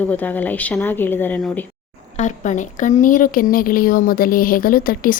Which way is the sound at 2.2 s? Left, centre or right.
Left.